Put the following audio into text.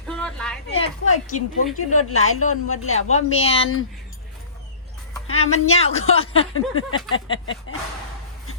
รถหลาย แม่ครัวกินผงชูรสหลายล้นหมดแล้วว่าแมน หามันยาวก่อน